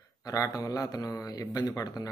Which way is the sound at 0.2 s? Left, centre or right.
Left.